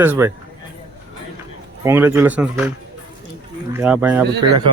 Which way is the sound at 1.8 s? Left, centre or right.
Centre.